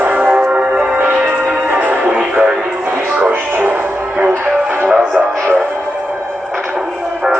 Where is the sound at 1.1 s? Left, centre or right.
Right.